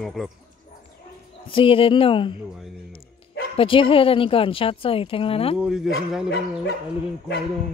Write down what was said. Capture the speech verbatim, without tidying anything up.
O'clock. So you didn't know? No, I didn't know. But you heard any gunshots or anything like that? No, the distance I live in, I live in quiet down.